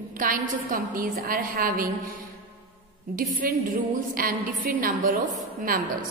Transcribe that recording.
Kinds of companies are having different rules and different number of members.